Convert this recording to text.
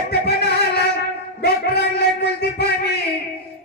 पण आला डॉक्टरांना कुलती पाणी.